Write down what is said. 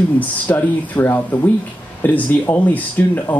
Students study throughout the week. It is the only student-owned